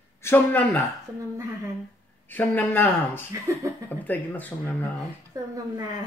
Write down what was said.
Somnamna. สมน้ำหน้า Somnamna Hans. Wat betekent dat, Somnamna Hans? สมน้ำหน้า.